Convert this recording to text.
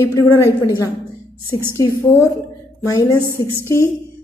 இப்படி கூட ரைட் பண்ணிக்கலாம். 64 minus 60.